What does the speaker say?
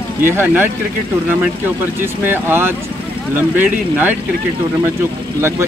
ये है night cricket tournament के ऊपर, जिसमें आज लंबेड़ी night cricket tournament जो लगभग